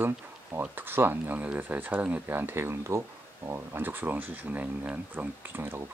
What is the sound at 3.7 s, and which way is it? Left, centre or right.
Speech, right.